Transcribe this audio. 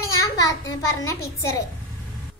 ഞാൻ പറഞ്ഞ പിക്ചർ.